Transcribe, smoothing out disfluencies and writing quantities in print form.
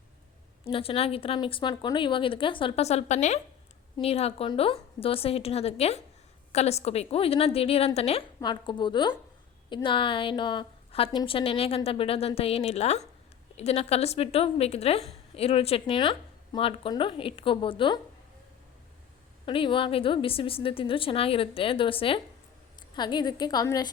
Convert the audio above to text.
ಇದನ್ನ ಚೆನ್ನಾಗಿ ಈ ಥರ ಮಿಕ್ಸ್ ಮಾಡಿಕೊಂಡು ಇವಾಗ ಇದಕ್ಕೆ ಸ್ವಲ್ಪ ಸ್ವಲ್ಪನೇ ನೀರು ಹಾಕ್ಕೊಂಡು ದೋಸೆ ಹಿಟ್ಟಿನ ಹದಕ್ಕೆ ಕಲಿಸ್ಕೋಬೇಕು. ಇದನ್ನು ದಿಢೀರಂತಲೇ ಮಾಡ್ಕೋಬೋದು. ಇದನ್ನ ಏನು 10 ನಿಮಿಷ ನೆನೆಯಕ್ಕಂತ ಬಿಡೋದಂತ ಏನಿಲ್ಲ. ಇದನ್ನು ಕಲಿಸ್ಬಿಟ್ಟು ಬೇಕಿದ್ದರೆ ಈರುಳ್ಳಿ ಚಟ್ನಿನ ಮಾಡಿಕೊಂಡು ಇಟ್ಕೋಬೋದು. ನೋಡಿ, ಇವಾಗ ಇದು ಬಿಸಿ ಬಿಸಿದು ತಿಂದರೂ ಚೆನ್ನಾಗಿರುತ್ತೆ ದೋಸೆ. ಹಾಗೆ ಇದಕ್ಕೆ ಕಾಂಬಿನೇಷನ್.